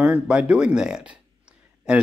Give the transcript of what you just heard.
Learned by doing that. And